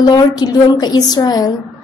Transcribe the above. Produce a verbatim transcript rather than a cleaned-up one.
Lord kilum ka Israel.